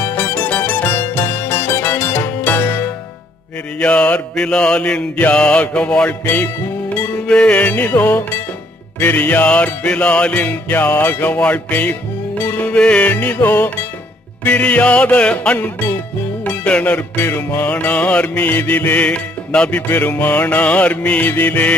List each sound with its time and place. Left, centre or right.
0.0 s music: left
3.8 s mantra: centre
6.2 s music: left
7.2 s music: centre
14.4 s mantra: centre
17.2 s music: left